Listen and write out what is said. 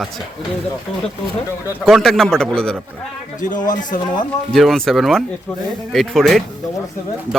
আচ্ছা, কন্ট্যাক্ট নাম্বারটা বলে দেন আপনার। 0171 0171 848 848 77।